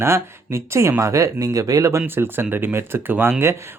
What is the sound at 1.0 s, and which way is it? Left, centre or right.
Speech, right.